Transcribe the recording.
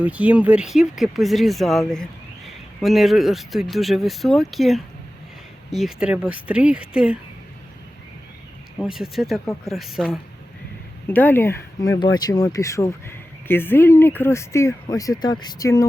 Їм верхівки позрізали. Вони ростуть дуже високі, їх треба стригти. Ось оце така краса. Далі ми бачимо, пішов кизильник рости, ось отак стіною.